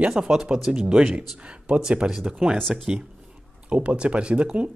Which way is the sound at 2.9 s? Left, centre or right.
Right.